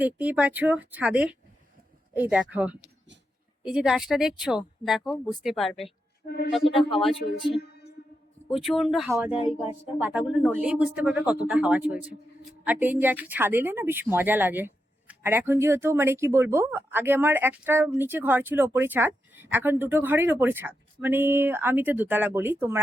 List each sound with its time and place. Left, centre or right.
0.0 s a woman's voice: centre
6.2 s speech: left
6.7 s speech: left
8.5 s a man's voice: centre
9.4 s speech: left
10.0 s a man's voice: centre